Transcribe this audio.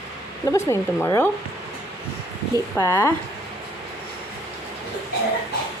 Labas na yung tomorrow? Di pa?